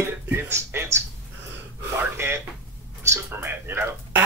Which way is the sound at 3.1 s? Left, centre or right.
Right.